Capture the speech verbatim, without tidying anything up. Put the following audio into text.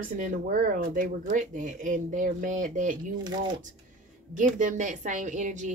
In the world, they regret that, and they're mad that you won't give them that same energy.